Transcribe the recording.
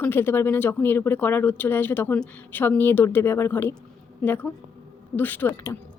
এখন খেলতে পারবে না, যখন এর উপরে কড়া রোদ চলে আসবে তখন সব নিয়ে দৌড় দেবে আবার ঘরে। দেখো দুষ্টু একটা।